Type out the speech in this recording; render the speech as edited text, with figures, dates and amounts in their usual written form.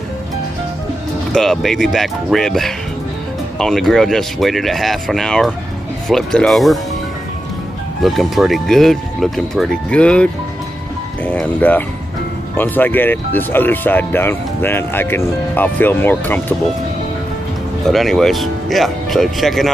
Baby back rib on the grill. Just waited a half an hour, flipped it over. Looking pretty good, looking pretty good. And once I get it this other side done, then I'll feel more comfortable. But anyways, yeah, so checking out.